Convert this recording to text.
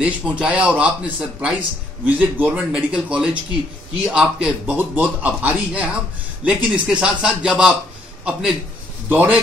पहुंचाया और आपने surprise visit government medical college की, आपके बहुत बहुत आभारी हैं हम। लेकिन इसके साथ साथ जब आप अपने दौरे